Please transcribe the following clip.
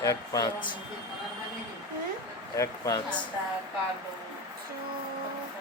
15 15। সাদা, কালো।